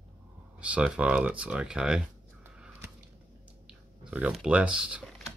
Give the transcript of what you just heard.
So far, that's okay. So we got Blessed.